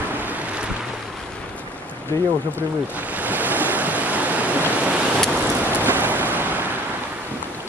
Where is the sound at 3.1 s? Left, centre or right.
Right.